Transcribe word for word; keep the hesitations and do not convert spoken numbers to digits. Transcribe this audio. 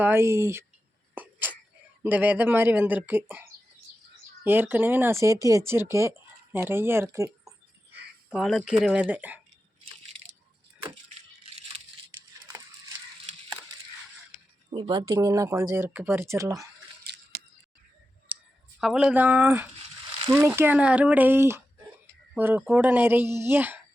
காய் இந்த விதை மாதிரி வந்திருக்கு. ஏற்கனவே நான் சேர்த்து வச்சுருக்கேன், நிறைய இருக்குது பாலக்கீரை விதை. இங்கே பார்த்தீங்கன்னா கொஞ்சம் இருக்குது, பறிச்சிடலாம். அவ்வளோதான் இன்றைக்கான அறுவடை. ஒரு கூடை நிறைய.